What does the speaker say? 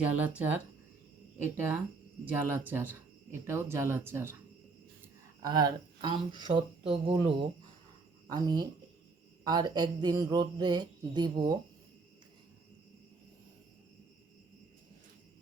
জালাচার, এটা জালাচার, এটাও জালাচার। আর আম সত্ত্বগুলো আমি আর একদিন রোদ্রে দিব।